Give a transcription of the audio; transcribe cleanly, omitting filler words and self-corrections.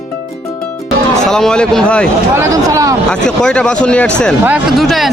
সালামু আলাইকুম ভাই। ওয়ালাইকুম সালাম। আজকে কয়টা বাছুর নিয়ে আসছেন? ভাই, আজকে দুটাই।